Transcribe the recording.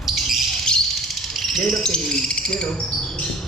Yellow page. Yellow.